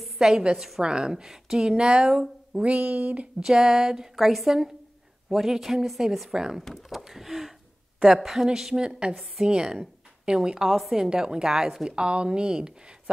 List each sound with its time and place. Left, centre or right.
0.0 s a sound: centre
0.7 s a woman's voice: centre
2.6 s speech: right
3.3 s a woman's voice: centre
6.6 s speech: centre
7.1 s a sound: centre
8.0 s a woman's voice: centre
9.5 s a woman's voice: centre
10.7 s a woman's voice: centre
11.1 s a woman's voice: centre
11.9 s speech: centre